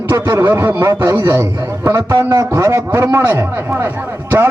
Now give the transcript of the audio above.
75 વર્ષે મોત આવી જાય, પણ અત્યારના ખોરાક પ્રમાણે.